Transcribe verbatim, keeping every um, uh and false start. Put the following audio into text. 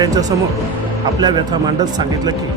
यांच्यासमोर आपल्या व्यथा मांडत सांगितलं की.